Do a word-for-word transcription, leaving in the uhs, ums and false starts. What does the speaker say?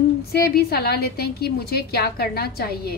उनसे भी सलाह लेते हैं कि मुझे क्या करना चाहिए।